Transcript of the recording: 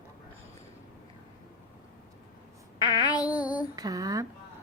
ไอ ครับ